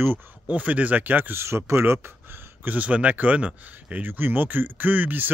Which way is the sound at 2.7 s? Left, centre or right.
Right.